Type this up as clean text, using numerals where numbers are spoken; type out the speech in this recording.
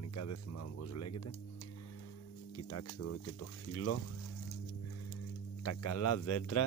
Δεν θυμάμαι πώς λέγεται. Κοιτάξτε εδώ και το φύλλο. Τα καλά δέντρα.